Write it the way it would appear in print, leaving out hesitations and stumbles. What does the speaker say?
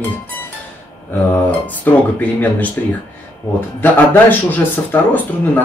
Строго переменный штрих. Вот. Да, а дальше уже со второй струны на